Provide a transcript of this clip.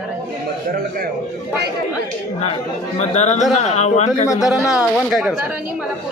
मतदाराला काय आव्हान? मतदारांना आव्हान टोटली काय? मतदारांना आव्हान काय करतात? मतदारांनी मला.